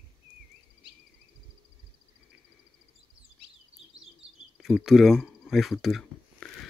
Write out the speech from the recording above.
Futuro, hay futuro.